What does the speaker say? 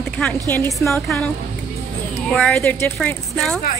The cotton candy smell, Connell? Yeah. Or are there different smells?